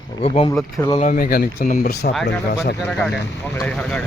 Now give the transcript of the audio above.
अगं, बॉम्बलत फिरला, मेकॅनिकचा नंबर सापडेल का, सापडेल का म्हणून.